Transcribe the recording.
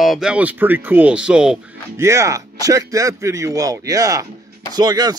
That was pretty cool. So, yeah, check that video out. Yeah. So I got